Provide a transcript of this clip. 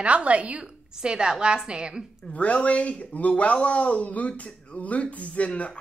And I'll let you say that last name. Really? Luella Lutzen.